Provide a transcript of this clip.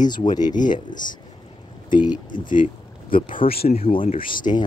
Is what it is. The person who understands.